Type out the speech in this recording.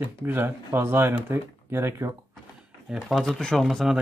Güzel. Fazla ayrıntı gerek yok. Fazla tuş olmasına da